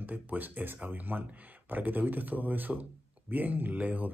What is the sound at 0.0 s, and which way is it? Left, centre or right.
Speech, right.